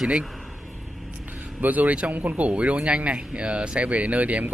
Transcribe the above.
9 inch. Vừa rồi thì trong khuôn khổ video nhanh này, xe về đến nơi thì em.